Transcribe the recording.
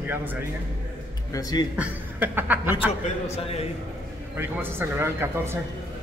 Miados de ahí, ¿eh? Pues sí, mucho pedo sale ahí. Oye, ¿cómo se celebrar el 14?